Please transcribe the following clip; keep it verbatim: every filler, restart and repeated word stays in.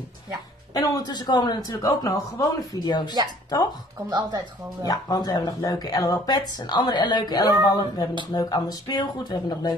Ja. En ondertussen komen er natuurlijk ook nog gewone video's, Ja. toch? Komt altijd gewoon wel. Ja, want we hebben nog leuke L O L pets en andere leuke L O L ballen. We hebben nog leuk ander speelgoed. We hebben nog leuke